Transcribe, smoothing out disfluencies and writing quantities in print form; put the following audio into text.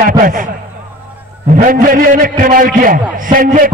वापस। वंजरिया ने कमाल किया। संजय।